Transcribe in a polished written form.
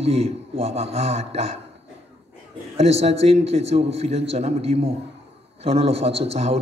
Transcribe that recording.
Wa ba rata. Palesa tse ntle tseo re fileng tsona Modimo, hlohonolofatso tsa hao.